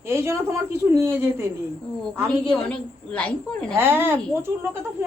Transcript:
এই জন্য তোমার কিছু নিয়ে যেতে নেই। ও, ওখানে কি অনেক লাইন পড়ে না? হ্যাঁ, প্রচুর লোকে তো।